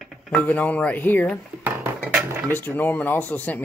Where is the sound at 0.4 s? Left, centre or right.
Centre.